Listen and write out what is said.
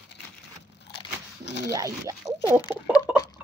Iya.